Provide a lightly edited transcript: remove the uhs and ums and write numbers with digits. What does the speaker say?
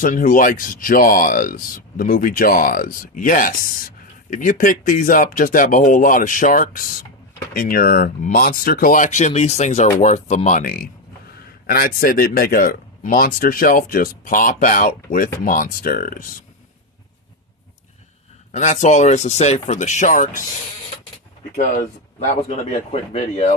Who likes Jaws, the movie Jaws. Yes, if you pick these up just to have a whole lot of sharks in your monster collection, these things are worth the money. And I'd say they'd make a monster shelf just pop out with monsters. And that's all there is to say for the sharks, because that was going to be a quick video.